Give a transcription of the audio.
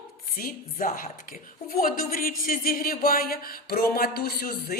ці загадки. Воду в річці зігріває, про матусю.